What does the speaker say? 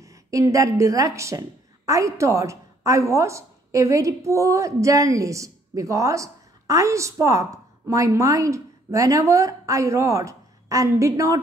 In that direction. I thought I was a very poor journalist because I spoke my mind whenever I wrote and did not.